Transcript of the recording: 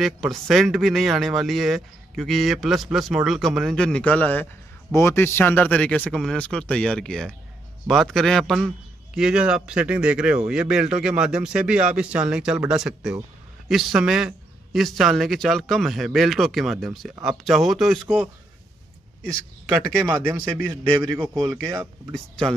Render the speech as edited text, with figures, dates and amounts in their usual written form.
1% भी नहीं आने वाली है, क्योंकि ये plus plus model company ने जो निकाला है बहुत ही शानदार तरीके से कंपनी ने इसको तैयार किया है। बात करें अपन कि ये जो आप सेटिंग देख रहे हो, ये बेल्टों के माध्यम से भी आप इस चालने की चाल बढ़ा सकते हो। इस समय इस चालने की चाल कम है बेल्टों के माध्यम से। आप चाहो तो इसको इस कट के माध्यम से भी डेबरी को खोल के आप इस चालने।